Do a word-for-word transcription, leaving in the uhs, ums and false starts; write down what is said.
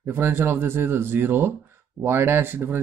Differential of this is zero, y dash differential.